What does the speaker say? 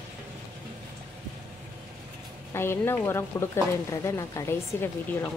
நான் என்ன உரம் கொடுக்குறேன்றதை நான் கடைசியில் வீடியோவில்.